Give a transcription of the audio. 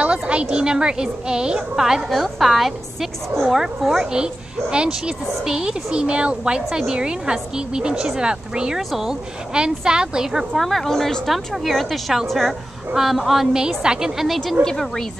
Bella's ID number is A5056448, and she is a spayed female white Siberian Husky. We think she's about 3 years old, and sadly, her former owners dumped her here at the shelter on May 2nd, and they didn't give a reason.